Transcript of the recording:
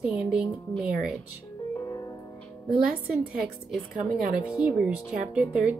Understanding Marriage. The lesson text is coming out of Hebrews chapter 13.